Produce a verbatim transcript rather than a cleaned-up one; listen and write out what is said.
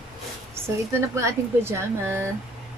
So, ito na po ang ating pajama.